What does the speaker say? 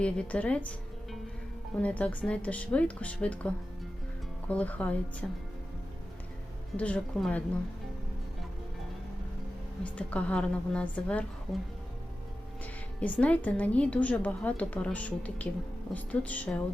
Вітерець, вони так, знаєте, швидко-швидко колихаються. Дуже кумедно. Ось така гарна вона зверху. І знаєте, на ній дуже багато парашутиків. Ось тут ще.